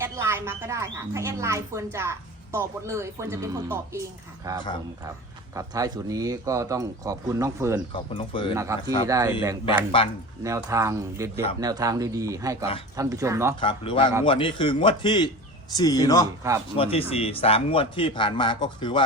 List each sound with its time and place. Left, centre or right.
0.0 s speech: centre
7.9 s speech: centre
8.5 s speech: centre
10.0 s speech: centre
10.4 s speech: centre
13.6 s speech: centre